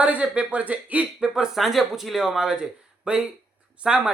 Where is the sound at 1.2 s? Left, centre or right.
Centre.